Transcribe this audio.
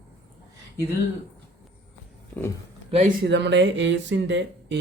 ഇതിൽ ഗൈസ്, ഇത് നമ്മുടെ ഏസിന്റെ.